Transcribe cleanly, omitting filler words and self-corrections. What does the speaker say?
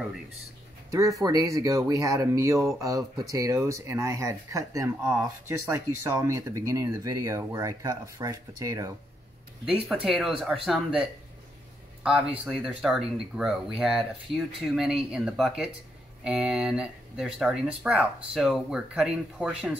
Produce. 3 or 4 days ago, we had a meal of potatoes and I had cut them off, just like you saw me at the beginning of the video where I cut a fresh potato. These potatoes are some that obviously they're starting to grow. We had a few too many in the bucket and they're starting to sprout. So we're cutting portions.